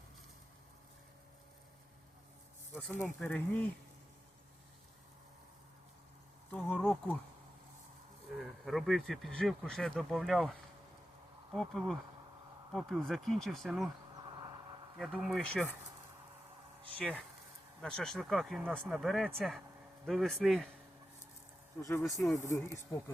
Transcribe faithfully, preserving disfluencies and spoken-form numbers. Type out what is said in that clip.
В основному перегній. Того року е, робив цю підживку, ще додавав попелу. Попіл закінчився. Ну, я думаю, що ще на шашликах він у нас набереться до весни. Вже весною буду із попелом.